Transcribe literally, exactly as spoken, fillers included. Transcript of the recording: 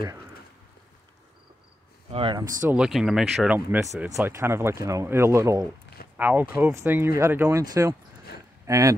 All right, I'm still looking to make sure I don't miss it. It's like kind of like, you know, a little alcove thing you gotta go into. And